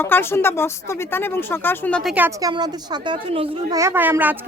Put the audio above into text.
সকাল সন্ধ্যা বস্ত্রবিতান এবং সকাল সন্ধ্যা থেকে আজকে আমাদের সাথে আছে নজরুল ভাইয়া। ভাই, আমরা আজকে